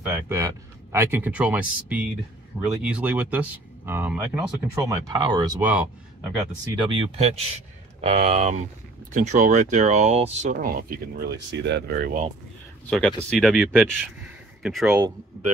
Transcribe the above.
Fact that I can control my speed really easily with this. I can also control my power as well. I've got the CW pitch control right there also. I don't know if you can really see that very well. So I've got the CW pitch control there.